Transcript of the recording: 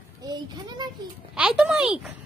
এইখানে নাকি? এই তো মাইক।